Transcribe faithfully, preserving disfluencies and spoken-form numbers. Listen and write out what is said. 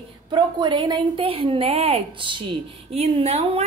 Procurei na internet e não